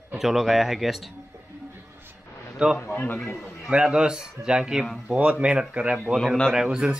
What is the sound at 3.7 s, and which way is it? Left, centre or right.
A man's voice, centre.